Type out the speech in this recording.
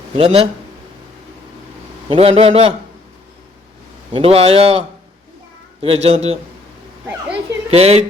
ഇങ്ങോട്ട് വന്നേ, ഇങ്ങോട്ട് വേണ്ട വേണ്ട വാ, ഇങ്ങോട്ട് വായോ. ഇത് കഴിച്ചു എന്നിട്ട്.